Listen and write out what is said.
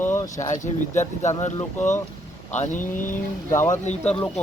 शाळेचे विद्यार्थी जाणारे लोक आणि गावातले इतर लोक.